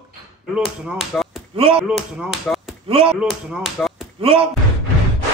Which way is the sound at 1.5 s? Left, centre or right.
Right.